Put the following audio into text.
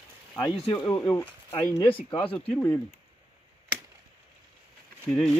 Aí, aí nesse caso eu tiro ele. Tirei.